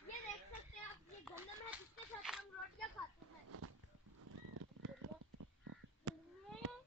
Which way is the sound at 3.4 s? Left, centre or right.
Right.